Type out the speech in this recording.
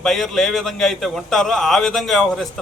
బయ్యర్లు ఏ విధంగా అయితే ఉంటారో ఆ విధంగా వ్యవహరిస్తున్నారు.